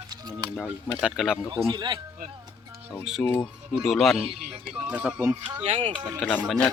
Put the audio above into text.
วันนี้บ่าวอีกมาตัดกระหล่ำครับผม เข้าสู่ฤดูร้อน แล้วครับผม ตัดกระหล่ำบรรยา